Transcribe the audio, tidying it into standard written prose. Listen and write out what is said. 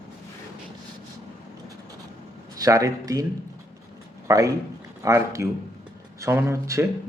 4/3 পাই আর cube সমান হচ্ছে।